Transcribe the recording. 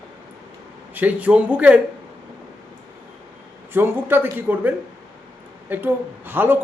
সেই চম্বুকটাতে কি করবেন, একটু ভালো।